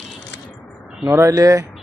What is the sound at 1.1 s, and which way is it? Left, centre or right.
Speech, right.